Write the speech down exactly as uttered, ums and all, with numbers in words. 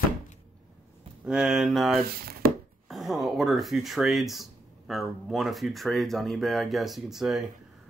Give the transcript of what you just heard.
Then I ordered a few trades, or won a few trades on eBay, I guess you could say.